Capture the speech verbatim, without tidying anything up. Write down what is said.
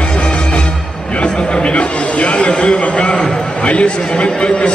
Ya está terminando, ya le puede bajar. Ahí es el momento, hay que